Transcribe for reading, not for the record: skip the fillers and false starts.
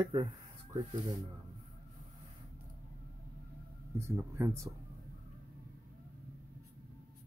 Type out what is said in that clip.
It's quicker than using a pencil.